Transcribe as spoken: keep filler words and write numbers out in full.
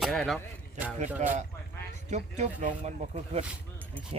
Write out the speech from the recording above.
ก็ได้หรอก จะขึ้นก็ จุบจุบลงมันบ่คือขึ้น.